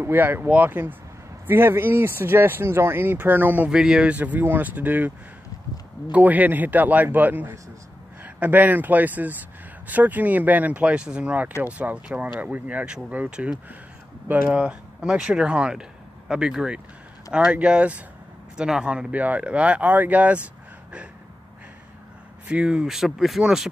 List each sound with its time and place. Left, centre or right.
0.0 s speech: right
3.7 s speech: centre
6.1 s speech: right
22.5 s speech: centre